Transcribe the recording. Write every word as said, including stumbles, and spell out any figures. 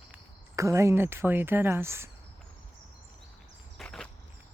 Kolejne twoje teraz.